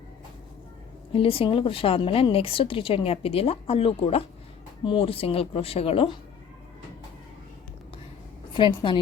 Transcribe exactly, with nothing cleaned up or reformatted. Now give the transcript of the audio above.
ಇಲ್ಲಿ single crochet ಆದಮೇಲೆ next three chain gap ಇದೆಯಲ್ಲ, ಅಲ್ಲೂ ಕೂಡ ಮೂರು ಸಿಂಗಲ್ ಕ್ರೋಶಗಳು. ಫ್ರೆಂಡ್ಸ್, ನಾನು.